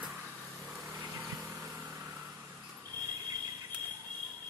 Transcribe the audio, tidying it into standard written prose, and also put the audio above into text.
(no speech)